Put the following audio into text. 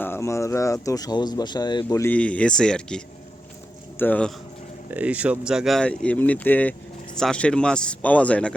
আমরা তো সহজ ভাষায় বলি হেসে আর কি। তো এইসব জায়গায় এমনিতে চাষের মাছ পাওয়া যায় না।